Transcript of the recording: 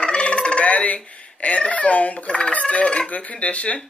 Reuse the batting and the foam because it was still in good condition.